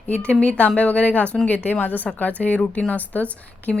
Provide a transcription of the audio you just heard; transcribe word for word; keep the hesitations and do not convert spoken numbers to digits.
इथे मी तांब्या वगैरे घासून घेते. माझं सकाळचं हे रुटीन असतंच की.